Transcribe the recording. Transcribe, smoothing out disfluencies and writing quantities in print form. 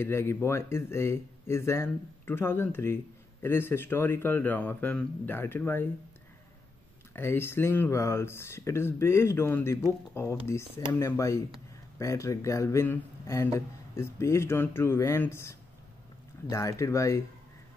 Reggie Boy is an 2003 Irish historical drama film directed by Aisling Walsh. It is based on the book of the same name by Patrick Galvin and is based on true events. Directed by